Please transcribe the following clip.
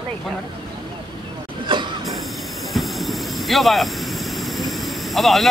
यो भयो। अब हजुर।